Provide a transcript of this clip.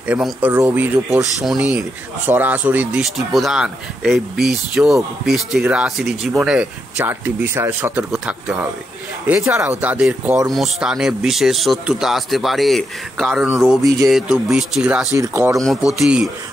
এবং রবির উপর শনির সরাসরি দৃষ্টি প্রদান, এই বিষ যোগ বৃশ্চিক রাশির জীবনে চারটি বিষয়ে সতর্ক থাকতে হবে। এছাড়াও তাদের কর্মস্থানে বিশেষ শত্রুতা আসতে পারে, কারণ রবি যেহেতু বৃশ্চিক রাশির কর্মপতি।